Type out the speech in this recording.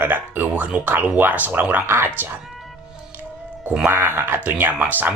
Rada euweuh nu kaluar saurang-urang acan. Kumaha atuh nya Mang Sami?